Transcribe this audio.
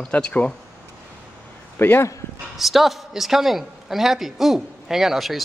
That's cool. But yeah, stuff is coming. I'm happy. Ooh, hang on, I'll show you.